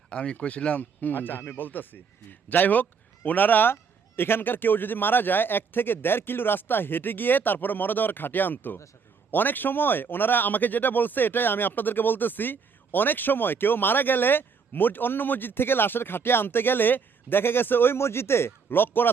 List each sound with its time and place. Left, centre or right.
0.1 s speech: left
0.8 s a man's voice: left
17.9 s a man's voice: left